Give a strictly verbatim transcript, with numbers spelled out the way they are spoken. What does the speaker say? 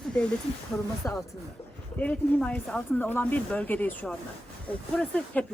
Devletin koruması altında. Devletin himayesi altında olan bir bölgedeyiz şu anda. Evet, burası hep.